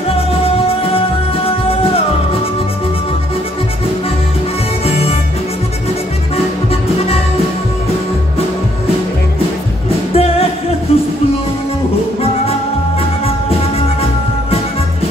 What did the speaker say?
Deja tus plumas.